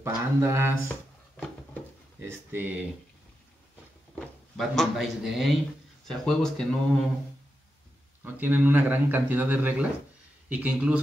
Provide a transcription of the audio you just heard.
Pandas, Batman Dice Game, o sea, juegos que no tienen una gran cantidad de reglas y que incluso.